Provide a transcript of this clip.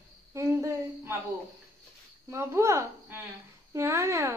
എന്ത്? മബു. മബുവാ? ഞാനാ?